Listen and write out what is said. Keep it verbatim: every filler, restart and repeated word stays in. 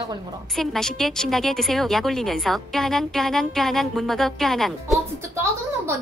약 올린 거라. 쌤 맛있게 신나게 드세요. 약 올리면서 뼈항항 뼈항항 뼈항항 못 먹어 뼈항항. 아, 진짜 짜증난다.